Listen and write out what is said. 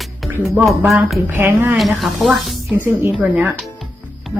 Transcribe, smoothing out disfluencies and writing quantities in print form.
ผิวบอบบางผิวแพ้ง่ายนะคะ เพราะว่า Cleansing Eve ตัวเนี้ย